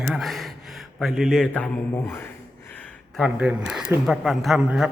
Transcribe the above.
นะครับ ไปเรื่อยๆตามอุโมงค์ ทางเดินขึ้นวัดปานถ้ำนะครับ